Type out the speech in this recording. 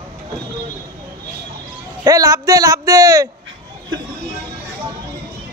এ লাভ দে, লাভ দে।